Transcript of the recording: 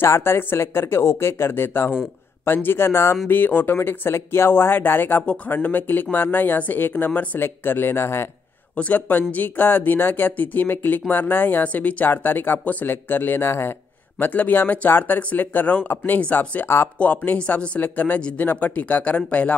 4 तारीख सेलेक्ट करके ओके कर देता हूँ। पंजी का नाम भी ऑटोमेटिक सेलेक्ट किया हुआ है। डायरेक्ट आपको खंड में क्लिक मारना है, यहाँ से 1 नंबर सेलेक्ट कर लेना है। उसके बाद पंजी का दिनांक या तिथि में क्लिक मारना है, यहाँ से भी 4 तारीख आपको सेलेक्ट कर लेना है। मतलब यहाँ मैं 4 तारीख सेलेक्ट कर रहा हूँ अपने हिसाब से, आपको अपने हिसाब से सेलेक्ट करना है जिस दिन आपका टीकाकरण पहला।